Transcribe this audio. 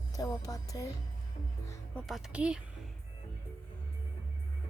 Te łopaty. Łopatki.